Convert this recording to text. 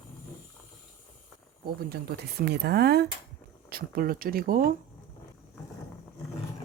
5분 정도 됐습니다. 중불로 줄이고.